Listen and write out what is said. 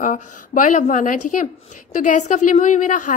Boil अबवाना है, ठीक है। तो गैस का फ्लेम अभी मेरा हाई।